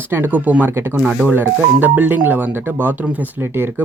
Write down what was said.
ஸ்டாண்டுக்கும் பூ மார்க்கெட்டுக்கும் நடுவில் இருக்குது. இந்த பில்டிங்கில் வந்துட்டு பாத்ரூம் ஃபெசிலிட்டி இருக்குது.